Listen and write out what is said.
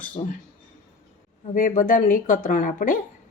હવે બદામની કતરણ આપણે.